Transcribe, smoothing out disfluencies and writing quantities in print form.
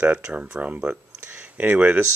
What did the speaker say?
that term from, but anyway, this